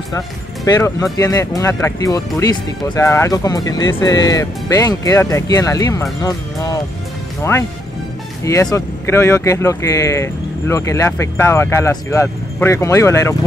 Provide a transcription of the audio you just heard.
Pero no tiene un atractivo turístico, o sea, algo como quien dice, ven, quédate aquí en La Lima, no hay. Y eso creo yo que es lo que le ha afectado acá a la ciudad, porque como digo, el aeropuerto.